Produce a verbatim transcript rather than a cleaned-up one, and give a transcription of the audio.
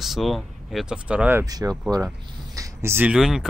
И это вторая вообще опора. Зелененько.